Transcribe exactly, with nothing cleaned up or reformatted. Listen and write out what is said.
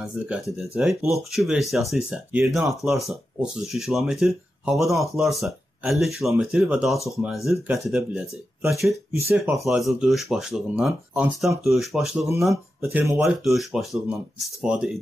Mənzil qət edəcək. Blok iki versiyası isə yerdən atılarsa otuz iki kilometr, havadan atılarsa əlli kilometr və daha çox mənzil qət edə biləcək. Raket yüksək partlayıcılı döyüş başlığından, antitank döyüş başlığından və termobarik döyüş başlığından istifadə edir.